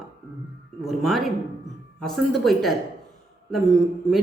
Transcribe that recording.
ஒரு மாதிரி அசந்து போயிட்டார். இந்த.